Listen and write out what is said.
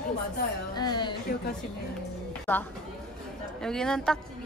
맞아요. 네. 기억하시네요. 여기는 딱.